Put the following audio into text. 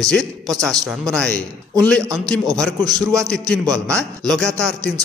जित 50 रन बनाए। उनले अन्तिम ओभरको सुरुवाती 3 बलमा लगातार 3।